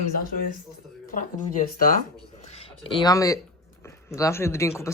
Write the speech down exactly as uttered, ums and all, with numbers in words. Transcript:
Zaczął jest prawie dwudziesta. I mamy do naszych drinków.